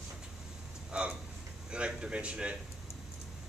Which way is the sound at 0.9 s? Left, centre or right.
Centre.